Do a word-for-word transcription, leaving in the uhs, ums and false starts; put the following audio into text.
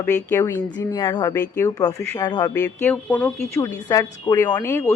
কেউ ইঞ্জিনিয়ার হবে, কেউ প্রফেসর হবে, কেউ কোনো কিছু রিসার্চ করে অনেক।